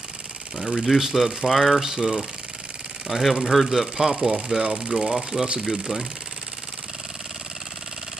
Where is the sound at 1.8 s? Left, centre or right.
Centre.